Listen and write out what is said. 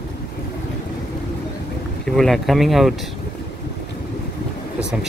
People are coming out for some.